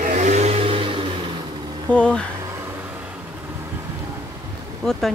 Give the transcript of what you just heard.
Вот они.